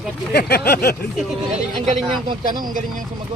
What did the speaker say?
Ang galing niyang magtanong, ang galing niyang sumagot.